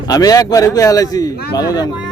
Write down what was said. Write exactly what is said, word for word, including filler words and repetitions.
আমি একবারে কই হেলাইছি ভালো দাম।